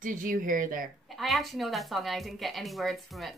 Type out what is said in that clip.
Did you hear there? I actually know that song and I didn't get any words from it.